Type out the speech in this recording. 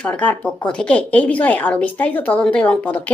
সরকার পক্ষ থেকে এই বিষয়ে আরও বিস্তারিত তদন্ত এবং পদক্ষেপ।